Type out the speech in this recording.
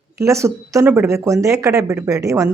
ಎಲ್ಲ ಸುತ್ತಲೂ ಬಿಡಬೇಕು, ಒಂದೇ ಕಡೆ ಬಿಡಬೇಡಿ.